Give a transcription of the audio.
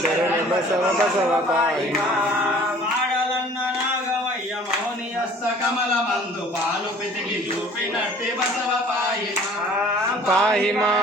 శరణు బసవ బసవ పాహి మాం. మాడలన్న నాగమయ్య మౌని హస్త కమలమందు పాలు పితికి చూపినట్టి బసవ పాయి పాహి.